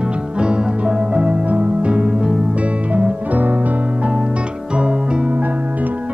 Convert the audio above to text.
(no speech)